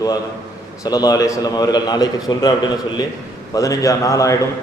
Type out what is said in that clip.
சொல்லுவாங்க. ஸல்லல்லாஹு அலைஹி வஸல்லம் அவர்கள் நாளைக்கு சொல்கிற அப்படின்னு சொல்லி 15ஆம் நாள் ஆகிடும்.